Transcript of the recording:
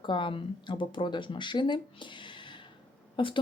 Або продаж машини.